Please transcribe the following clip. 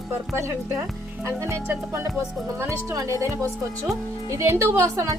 రూపాయలు అంట. అందుకని నేను చింతపండు పోసుకుంటున్నాం. మన ఇష్టం అండి, ఏదైనా పోసుకోవచ్చు. ఇది ఎందుకు పోస్తామంటే